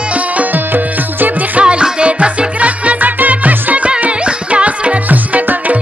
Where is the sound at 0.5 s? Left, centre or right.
Right.